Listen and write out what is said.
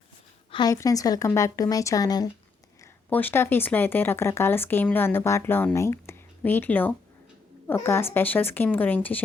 Hi friends, welcome back to my channel. Post ఆఫీస్లో అయితే రకరకాల స్కీమ్లు అందుబాటులో ఉన్నాయి. వీటిలో ఒక స్పెషల్ స్కీమ్ గురించి.